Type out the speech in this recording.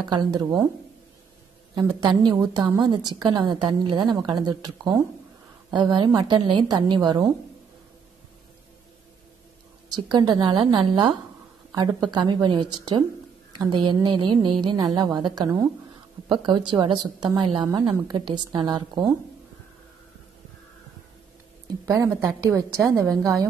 கலந்துருவோம். நம்ம தண்ணி ஊற்றாமல் அந்த சிக்கனில் அந்த தண்ணியில் தான் நம்ம கலந்துட்ருக்கோம். அது மாதிரி மட்டன்லேயும் தண்ணி வரும். சிக்கன்றனால நல்லா அடுப்பை கம்மி பண்ணி வச்சுட்டு அந்த எண்ணெயிலையும் நெய்லையும் நல்லா வதக்கணும். அப்போ கவுச்சி வாடை சுத்தமாக இல்லாமல் நமக்கு டேஸ்ட் நல்லாயிருக்கும். இப்போ நம்ம தட்டி வச்ச அந்த வெங்காயம்.